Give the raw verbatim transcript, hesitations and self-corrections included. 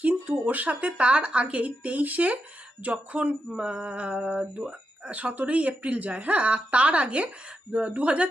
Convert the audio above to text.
কিন্তু ওর সাথে তার আগেই তেইশে যখন সতেরোই এপ্রিল যায়, হ্যাঁ, আর তার আগে দু হাজার।